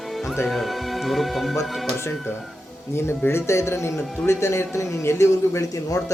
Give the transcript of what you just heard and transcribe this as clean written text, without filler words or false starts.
ಅಂತ ಹೇಳೋದು. 190% ನೀನು ಬೆಳೀತಾ ಇದ್ರೆ ನೀನು ತುಳಿತಾನೆ ಇರ್ತೀನಿ, ನೀನು ಎಲ್ಲಿವರೆಗೂ ಬೆಳಿತೀನಿ ನೋಡ್ತಾ.